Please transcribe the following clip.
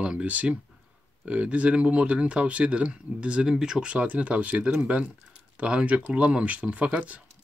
Birisiyim. Diesel'in bu modelini tavsiye ederim. Diesel'in birçok saatini tavsiye ederim. Ben daha önce kullanmamıştım fakat